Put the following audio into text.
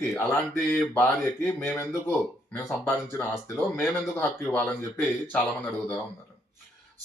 అలాంటి భార్యకి మేమెందుకు, మేము సంపాదించిన ఆస్తిలో మేమెందుకు హక్కు ఇవ్వాలని చెప్పి చాలా మంది అడుగుతా ఉన్నారు.